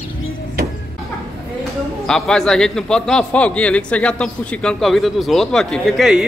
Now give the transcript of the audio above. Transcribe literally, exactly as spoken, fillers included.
Rapaz, a gente não pode dar uma folguinha ali que vocês já estão fuxicando com a vida dos outros aqui. Que que é isso?